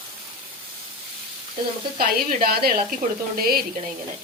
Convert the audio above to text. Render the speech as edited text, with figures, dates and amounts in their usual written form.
ഇത് നമുക്ക് കൈ വിടാതെ ഇളക്കി കൊടുത്തുകൊണ്ടേ ഇരിക്കണം ഇങ്ങനെ.